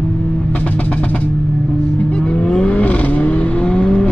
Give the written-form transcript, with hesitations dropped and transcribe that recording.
(no speech)